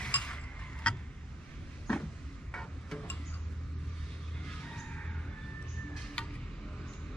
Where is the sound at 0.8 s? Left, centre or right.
Left.